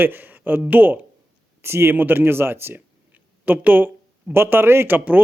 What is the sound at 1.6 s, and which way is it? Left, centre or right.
Speech, right.